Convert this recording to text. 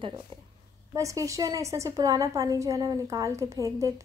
करोगे। बस फ़िश जो है ना इस तरह से पुराना पानी जो है ना वो निकाल के फेंक देती।